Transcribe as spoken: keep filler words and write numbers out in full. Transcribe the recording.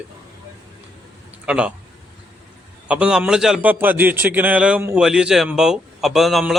കണ്ടോ? അപ്പം നമ്മൾ ചിലപ്പോൾ പ്രതീക്ഷിക്കണേലും വലിയ ചേമ്പാവും. അപ്പോൾ നമ്മൾ.